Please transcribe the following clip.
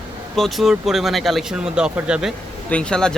প্রচুর পরিমাণে কালেকশনের মধ্যে অফার যাবে। তো ইনশাল্লাহ।